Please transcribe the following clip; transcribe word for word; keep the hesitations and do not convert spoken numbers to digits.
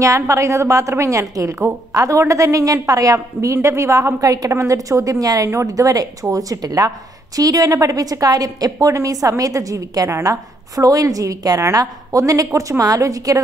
ഞാൻ പറയുന്നത് മാത്രമേ ഞാൻ കേൾക്കൂ. അതുകൊണ്ട് തന്നെ ഞാൻ പറയാം, വീണ്ടും വിവാഹം കഴിക്കണമെന്നൊരു ചോദ്യം ഞാൻ എന്നോട് ഇതുവരെ ചോദിച്ചിട്ടില്ല. ചീരു എന്നെ പഠിപ്പിച്ച കാര്യം എപ്പോഴും ഈ സമയത്ത് ജീവിക്കാനാണ്, ഫ്ലോയിൽ ജീവിക്കാനാണ്, ഒന്നിനെക്കുറിച്ചും ആലോചിക്കരുത്.